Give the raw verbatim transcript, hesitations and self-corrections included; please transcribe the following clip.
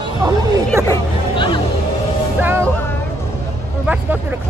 So, we're about to go to the club.